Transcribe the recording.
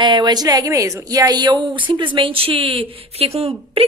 Wide leg mesmo. E aí eu simplesmente fiquei com